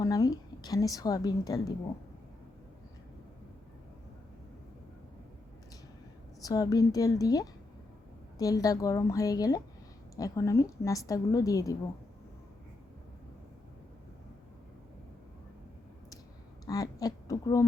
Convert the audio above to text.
এখন আমি এখানে সয়াবিন তেল দিব। সয়াবিন তেল দিয়ে তেলটা গরম হয়ে গেলে এখন আমি নাস্তাগুলো দিয়ে দিব। আর এক টুকরো।